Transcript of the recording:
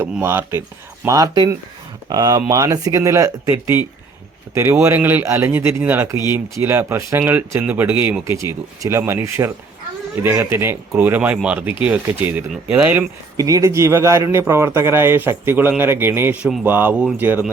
Martin മാനസിക നില തെറ്റി തെരുവോരങ്ങളിൽ അലഞ്ഞു തിരിഞ്ഞ് നടക്കുകയും ചില പ്രശ്നങ്ങൾ ചെന്ന് പെടുകയുമൊക്കെ ചെയ്തു. ചില മനുഷ്യർ ഇദ്ദേഹത്തിനെ ക്രൂരമായി മർദ്ദിക്കുകയൊക്കെ ചെയ്തിരുന്നു. ഏതായാലും പിന്നീട് ജീവകാരുണ്യ പ്രവർത്തകരായ ശക്തികുളങ്ങര ഗണേഷും ബാബുവും ചേർന്ന്